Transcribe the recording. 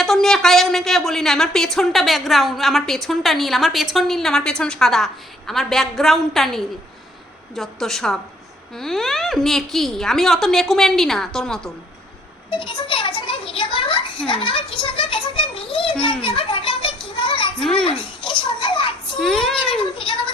এত নেকায় নেকায় বলি না, আমার পেছনটা ব্যাকগ্রাউন্ড, আমার পেছনটা নীল, আমার পেছন নীল না, আমার পেছন সাদা, আমার ব্যাকগ্রাউন্ডটা নীল, যত সব। নেকি, আমি অত নেকুম্যান্ডি না তোর মতন। পেছনটা এবার যখন আমি ভিডিও করবো তখন আমার কি সুন্দর পেছনটা নীল লাগবে, আমার ব্যাকগ্রাউন্ডটা কি ভালো লাগছে বলো, কি সুন্দর লাগছে। আমি এবার যখন ভিডিও করবো।